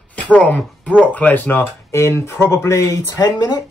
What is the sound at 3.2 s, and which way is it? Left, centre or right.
Speech, left.